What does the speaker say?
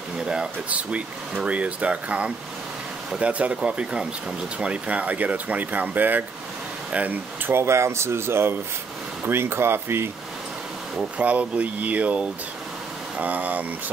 It out. It's sweetmarias.com. But that's how the coffee comes. Comes a 20 pound. I get a 20-pound bag, and 12 ounces of green coffee will probably yield